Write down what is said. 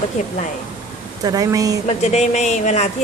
ตะเข็บไหล่ จะได้ไม่ มันจะได้ไม่เวลาที่